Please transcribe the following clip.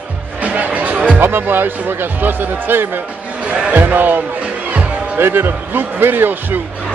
I remember I used to work at Stress Entertainment, and they did a Luke video shoot.